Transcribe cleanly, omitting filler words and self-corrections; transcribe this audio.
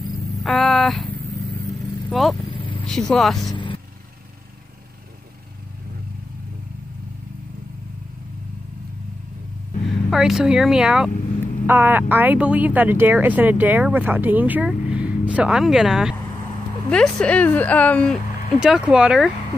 Well, she's lost. Alright, so hear me out. I believe that a dare isn't a dare without danger, so I'm gonna... This is, duck water.